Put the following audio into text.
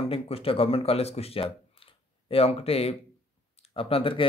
Kushtia government college Kushtia. এই অঙ্কটি আপনাদেরকে।